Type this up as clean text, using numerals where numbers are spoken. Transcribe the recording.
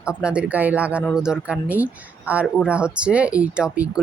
আপনাদের গায়ে লাগানোরও দরকার নেই। আর ওরা হচ্ছে এই টপিকগুলো।